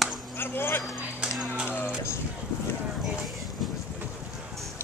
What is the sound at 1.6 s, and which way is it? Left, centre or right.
Music, left.